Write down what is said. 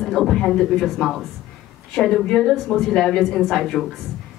And open-handed with your smiles. Share the weirdest, most hilarious inside jokes.